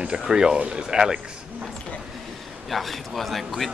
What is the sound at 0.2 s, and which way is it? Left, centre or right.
Speech, centre.